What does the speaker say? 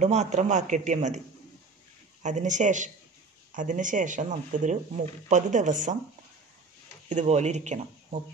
മാത്രം വാക്കെട്ടിയാൽ മതി. അതിനുശേഷം നമുക്കിതൊരു 30 ദിവസം ഇതുപോലെ ഇരിക്കണം.